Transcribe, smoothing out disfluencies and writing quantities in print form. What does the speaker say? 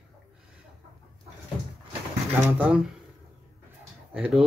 Dah nonton. Dulu.